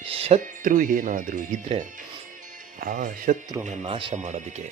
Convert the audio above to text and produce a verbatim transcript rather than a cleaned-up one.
ಶತ್ರು ಏನಾದರೂ ಇದ್ದರೆ ಆ ಶತ್ರುನ ನಾಶ ಮಾಡೋದಕ್ಕೆ.